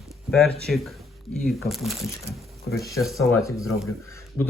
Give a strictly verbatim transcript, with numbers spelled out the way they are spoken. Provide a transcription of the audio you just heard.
Перчик і капусточка. Коротше, зараз салатик зроблю. Буду.